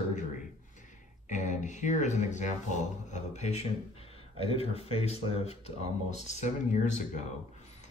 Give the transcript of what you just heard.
Surgery. And here is an example of a patient. I did her facelift almost 7 years ago.